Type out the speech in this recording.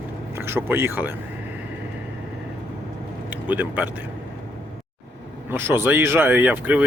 Так що поїхали. Будемо перти. Ну що, заїжджаю я в Кривий.